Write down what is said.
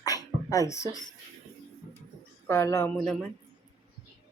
Ay, sus. Kala mo naman.